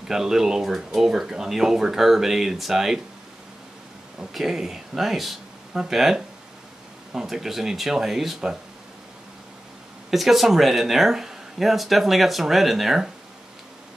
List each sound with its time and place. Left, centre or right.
0.1 s speech: centre
4.2 s speech: centre
10.1 s speech: centre